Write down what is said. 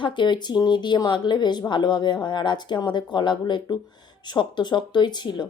থাকে, ওই চিনি দিয়ে মাখলে বেশ ভালোভাবে হয়। আর আজকে আমাদের কলাগুলো একটু শক্ত শক্তই ছিল।